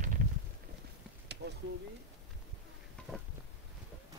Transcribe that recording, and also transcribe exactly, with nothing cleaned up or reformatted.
خوبی؟